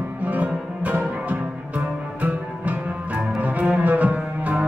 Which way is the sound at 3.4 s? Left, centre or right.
Right.